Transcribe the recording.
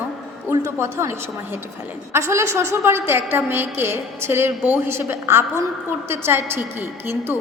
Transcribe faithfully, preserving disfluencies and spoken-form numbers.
উল্টো পথে অনেক সময় হেঁটে ফেলেন। আসলে শ্বশুর বাড়িতে একটা মেয়েকে ছেলের বউ হিসেবে আপন করতে চায় ঠিকই, কিন্তু।